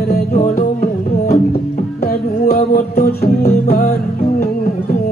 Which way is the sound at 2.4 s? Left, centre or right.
Left.